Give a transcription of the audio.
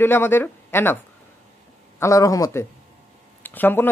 হলে আমাদের এনাফ আল্লাহর রহমতে। সম্পূর্ণ।